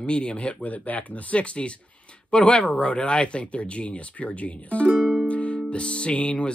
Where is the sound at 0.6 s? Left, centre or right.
Left.